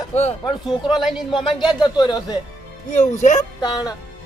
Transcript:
પણ છોકરો લઈને મોમાં ઘેર જતો રહ્યો છે. એવું છે? તાણ.